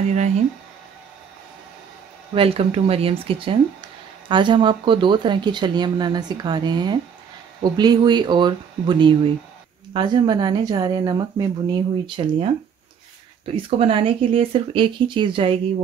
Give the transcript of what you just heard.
Rahim. Welcome to Mariam's kitchen. आज हम आपको दो तरह की छलियाँ बनाना सिखा रहे हैं, उबली हुई और भुनी हुई। आज हम बनाने जा रहे हैं नमक में भुनी हुई छलियाँ। तो इसको बनाने के लिए सिर्फ एक ही चीज़ जाएगी, वो।